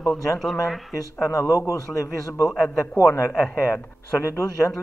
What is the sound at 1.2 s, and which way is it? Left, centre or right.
A man's voice, left.